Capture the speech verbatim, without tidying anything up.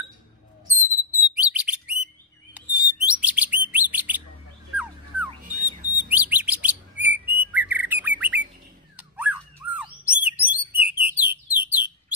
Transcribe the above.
(no speech)